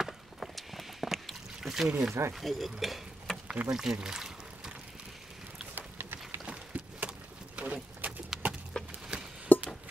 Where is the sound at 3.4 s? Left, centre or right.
Right.